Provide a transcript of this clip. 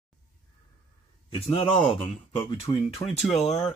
It's not all of them, but between 22LR